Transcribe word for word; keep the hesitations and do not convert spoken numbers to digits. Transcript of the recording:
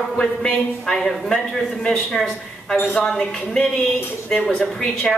With me, I have mentored the Missioners. I was on the committee that was a pre-chapter.